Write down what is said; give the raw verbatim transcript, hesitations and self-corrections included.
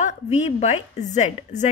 V by Z. Z.